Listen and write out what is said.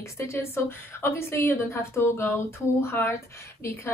Stitches. So obviously you don't have to go too hard because